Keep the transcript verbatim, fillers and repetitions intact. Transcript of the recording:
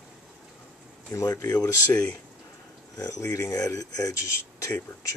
You might be able to see that leading edge is tapered.